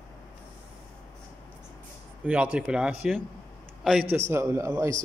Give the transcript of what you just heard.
ويعطيكم العافية. أي تساؤل أو أي.